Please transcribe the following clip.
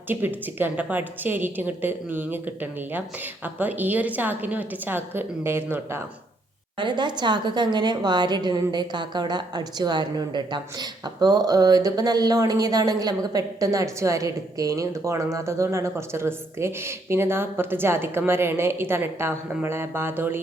പിടിച്ച് കണ്ടപ്പോൾ അടിച്ച് കയറിയിട്ട് ഇങ്ങോട്ട് നീങ്ങി കിട്ടണില്ല. അപ്പോൾ ഈ ഒരു ചാക്കിന് ഒറ്റ ചാക്ക് ഉണ്ടായിരുന്നു കേട്ടോ. ഞാനിതാ ചാക്കൊക്കെ അങ്ങനെ വാരിയിടുന്നുണ്ട്. കാക്ക അവിടെ അടിച്ചു വാരുന്നുണ്ട് കേട്ടോ. അപ്പോൾ ഇതിപ്പോൾ നല്ല ഉണങ്ങിയതാണെങ്കിൽ നമുക്ക് പെട്ടെന്ന് അടിച്ചു വാരി എടുക്കേനി. ഇതിപ്പോൾ ഉണങ്ങാത്തത് കൊണ്ടാണ് കുറച്ച് റിസ്ക്. പിന്നെ ഇതാ അപ്പുറത്ത് ജാതിക്കന്മാരാണ്. ഇതാണ് കേട്ടോ നമ്മളെ ബാദോളി.